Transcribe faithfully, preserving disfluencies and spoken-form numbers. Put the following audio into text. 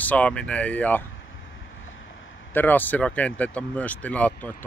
Saaminen ja terassirakenteet on myös tilattu, että.